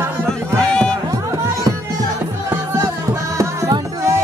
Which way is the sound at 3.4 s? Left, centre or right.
Right.